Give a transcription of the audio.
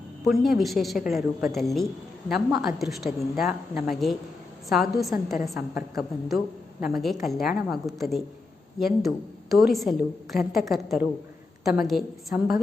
ಪುಣ್ಯ ವಿಶೇಷಗಳ ರೂಪದಲ್ಲಿ ನಮ್ಮ ಅದೃಷ್ಟದಿಂದ ನಮಗೆ ಸಾಧು ಸಂತರ ಸಂಪರ್ಕ ಬಂದು ನಮಗೆ ಕಲ್ಯಾಣವಾಗುತ್ತದೆ ಎಂದು ತೋರಿಸಲು ಗ್ರಂಥಕರ್ತರು ತಮಗೆ ಸಂಭವಿಸಿದ.